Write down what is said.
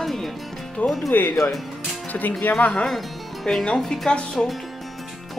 Linha. Todo ele, olha. Você tem que vir amarrando pra ele não ficar solto.